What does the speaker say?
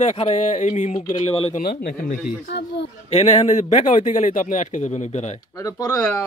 খাড়ায় এই মিহি মুখ বেড়ালে ভালো হতো না নাকি? নাকি এনে এখানে বেঁকা হইতে গেলেই তো আপনি আটকে যাবেন ওই বেড়ায়। এটা পরে।